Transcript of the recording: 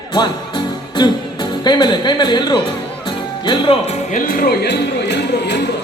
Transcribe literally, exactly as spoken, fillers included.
One two, ಕೈ ಮೇಲೆ, ಕೈ ಮೇಲೆ, ಎಲ್ರು ಎಲ್ರು ಎಲ್ರು ಎಲ್ರು ಎಲ್ರು ಎಲ್ರು.